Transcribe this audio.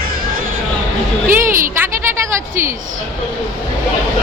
কি কাকে টাটা করছিস?